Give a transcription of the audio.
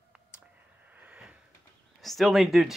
Still need to do